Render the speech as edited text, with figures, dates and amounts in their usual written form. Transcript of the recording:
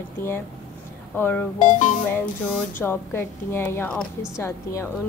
करती हैं और वो वुमेन जो जॉब करती हैं या ऑफिस जाती हैं उन।